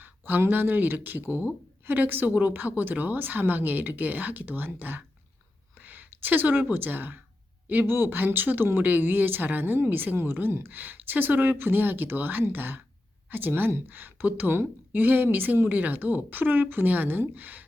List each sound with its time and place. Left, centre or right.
0.0 s a woman's voice: right